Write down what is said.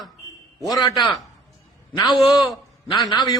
ಹೋರಾಟ. ನಾವು.